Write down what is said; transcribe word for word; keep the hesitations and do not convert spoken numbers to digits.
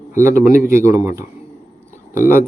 அல்லாட்ட மன்னிப்பு கேட்க விட மாட்டான். நல்லா.